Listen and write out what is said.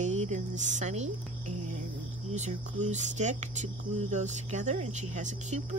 And Sunny, and use her glue stick to glue those together, and she has a cute